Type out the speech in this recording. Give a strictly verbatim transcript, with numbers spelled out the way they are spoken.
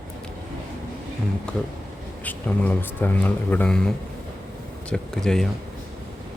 നമുക്ക് ഇഷ്ടമുള്ള പുസ്തകങ്ങൾ ഇവിടെ നിന്നും ചെക്ക് ചെയ്യാം.